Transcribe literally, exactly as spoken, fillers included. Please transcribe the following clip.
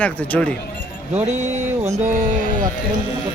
ಏನಾಗ್ತದೆ ಜೋಡಿ? ಜೋಡಿ ಒಂದು ಹತ್ತು ಬಂದು.